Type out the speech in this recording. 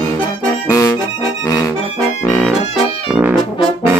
(no speech)